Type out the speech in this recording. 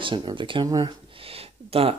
Center of the camera. That